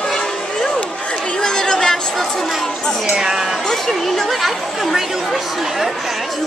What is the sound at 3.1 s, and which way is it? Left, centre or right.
Speech, centre.